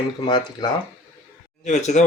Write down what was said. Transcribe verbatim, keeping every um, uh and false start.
மாற்றிக்கலாம். செஞ்சு வச்சதை.